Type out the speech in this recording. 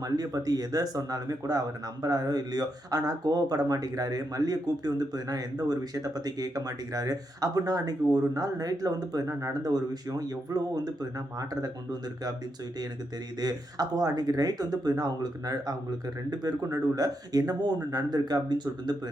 மல்லியை பற்றி எதை சொன்னாலுமே கூட அவர் நம்புறாரோ இல்லையோ, ஆனால் கோவப்பட மாட்டேங்கிறாரு. மல்லியை கூப்பிட்டு வந்து பார்த்தீங்கன்னா எந்த ஒரு விஷயத்தை பற்றி கேட்க மாட்டேங்கிறாரு. அப்படின்னா அன்னைக்கு ஒரு நாள் நைட்டில் வந்து பார்த்தீங்கன்னா நடந்த ஒரு விஷயம் எவ்வளவோ வந்து பார்த்தீங்கன்னா மாற்றத்தை கொண்டு வந்திருக்கு அப்படின்னு சொல்லிட்டு எனக்கு தெரியுது. அப்போது அன்னைக்கு நைட் வந்து பார்த்தீங்கன்னா அவங்களுக்கு 2 பேருக்கும் நடுவில் என்னமோ ஒன்று நடந்திருக்கு அப்படின்னு சொல்லிட்டு வந்து.